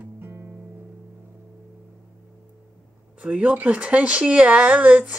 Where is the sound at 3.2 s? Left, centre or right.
Centre.